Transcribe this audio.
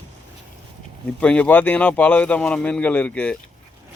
இப்போ இங்கே பார்த்தீங்கன்னா பல விதமான மீன்கள் இருக்குது.